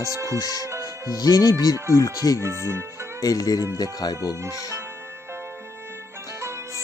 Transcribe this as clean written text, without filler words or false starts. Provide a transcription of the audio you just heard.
Kuş, yeni bir ülke yüzün ellerimde kaybolmuş.